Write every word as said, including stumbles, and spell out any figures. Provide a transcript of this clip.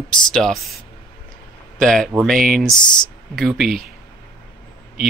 Stuff that remains goopy.